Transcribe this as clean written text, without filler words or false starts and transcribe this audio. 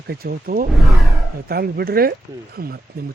ಕಚ್ಚಿ ಹೋಗ್ತು, ತಂದು ಬಿಡ್ರಿ ಮತ್ತು ನಿಮ್ಮ.